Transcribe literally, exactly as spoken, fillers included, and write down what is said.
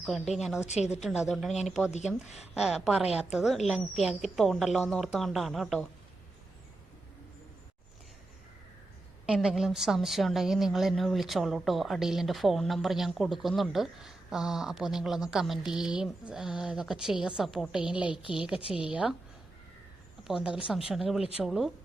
വേണ്ടി ഞാനത് ചെയ്തിട്ടുണ്ട്. അതുകൊണ്ടാണ് ഞാനിപ്പോൾ അധികം പറയാത്തത്, ലെങ്തി ആക്കി പോകണ്ടല്ലോ എന്ന് ഓർത്തുകൊണ്ടാണ് കേട്ടോ. എന്തെങ്കിലും സംശയം ഉണ്ടെങ്കിൽ നിങ്ങൾ എന്നെ വിളിച്ചോളൂ കേട്ടോ. അടിയിൽ എന്റെ ഫോൺ നമ്പർ ഞാൻ കൊടുക്കുന്നുണ്ട്. അപ്പോൾ നിങ്ങളൊന്ന് കമൻറ്റ് ചെയ്യുകയും ഇതൊക്കെ ചെയ്യുക, സപ്പോർട്ട് ചെയ്യുകയും ലൈക്ക് ചെയ്യുകയൊക്കെ ചെയ്യുക. അപ്പോൾ എന്തെങ്കിലും സംശയം ഉണ്ടെങ്കിൽ വിളിച്ചോളൂ.